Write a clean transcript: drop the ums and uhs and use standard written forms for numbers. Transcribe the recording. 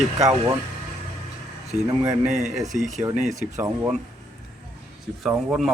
19 โวลต์ สีน้ำเงินนี่สีเขียวนี่ 12 โวลต์ 12 โวลต์มา